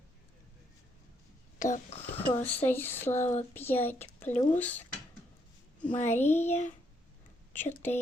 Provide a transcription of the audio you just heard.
Так, Станіслава 5 плюс, Марія 4.